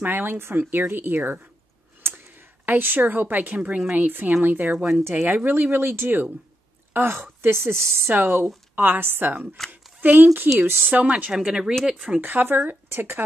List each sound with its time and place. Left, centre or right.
0.0 s speech: right
4.7 s speech: centre
5.2 s speech: right
8.1 s speech: right
11.3 s speech: centre
12.2 s speech: right
12.9 s speech: right